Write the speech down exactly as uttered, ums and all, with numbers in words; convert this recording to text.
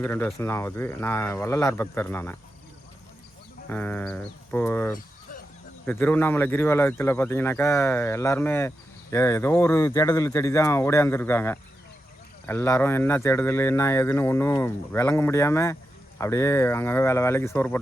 ரெண்டு வருஷம் தான் ஆகுது. நான் வள்ளலார் பக்தர் நான். இப்போது இந்த திருவண்ணாமலை கிரிவலத்தில் பார்த்தீங்கன்னாக்கா எல்லாருமே ஏ- ஏதோ ஒரு தேடுதல் தேடி தான் ஓடியாந்துருக்காங்க. எல்லாரும் என்ன தேடுதல் என்ன ஏதுன்னு ஒன்றும் விளங்க முடியாமல் அப்படியே அங்கங்கே வேலை வேலைக்கு சோறு போட்டு.